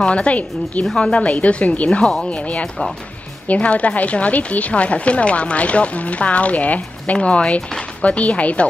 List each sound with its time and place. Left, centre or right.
0.0 s speech: left